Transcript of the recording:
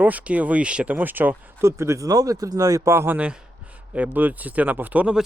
Трошки вище, тому що тут підуть знову тут нові пагони, будуть частина повторно.